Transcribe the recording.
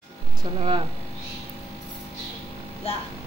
சொல்லவா?